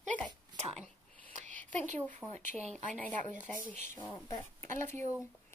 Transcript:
Lego time. Thank you all for watching. I know that was very short, but I love you all.